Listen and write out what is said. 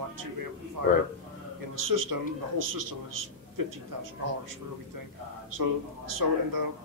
Tube amplifier in the system. The whole system is $15,000 for everything. So and the